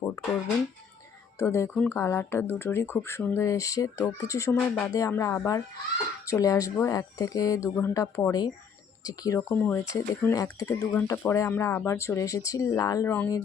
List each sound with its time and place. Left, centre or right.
1.4 s speech: centre